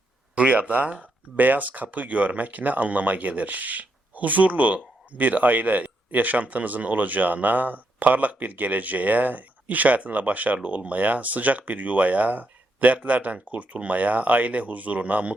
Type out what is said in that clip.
Rüyada beyaz kapı görmek ne anlama gelir? Huzurlu bir aile yaşantınızın olacağına, parlak bir geleceğe, iş hayatında başarılı olmaya, sıcak bir yuvaya, dertlerden kurtulmaya, aile huzuruna,